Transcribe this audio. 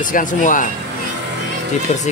Bersihkan semua. Dibersihkan.